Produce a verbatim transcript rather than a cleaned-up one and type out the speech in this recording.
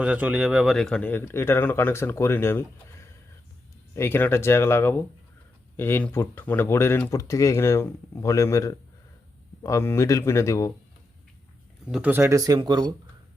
সোজা চলে যাবে আবার এখানে। এটার এখনও কানেকশান করিনি আমি। এইখানে একটা জ্যাক লাগাবো, এই ইনপুট মানে বোর্ডের ইনপুট থেকে এখানে ভলিউমের মিডল পিনে দেবো। দুটো সাইডে সেম করব।